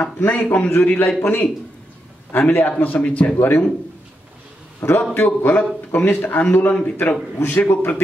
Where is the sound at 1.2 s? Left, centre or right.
Left.